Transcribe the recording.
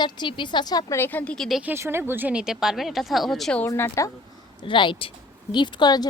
Three piece আছে, আপনারা এখান থেকে দেখে শুনে বুঝে নিতে পারবেন। এটা হচ্ছে ওড়নাটা, রাইট, গিফট করার জন্য।